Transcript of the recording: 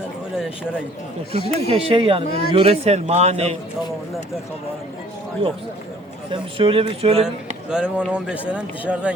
Öyle işlere gittim. Yok, türkü derken şey yani böyle yöresel mani. Tamam, ondan pek haberim yok. Yok. Sen bir söyle bir söyle. Benim 10-15 senem dışarıdan.